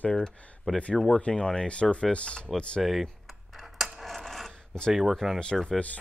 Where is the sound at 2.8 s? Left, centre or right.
Centre.